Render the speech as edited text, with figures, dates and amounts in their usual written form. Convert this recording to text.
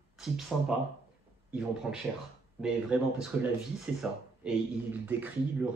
Type sympa, ils vont prendre cher. Mais vraiment, parce que la vie, c'est ça. Et il décrit le